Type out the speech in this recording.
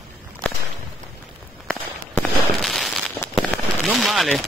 Non male.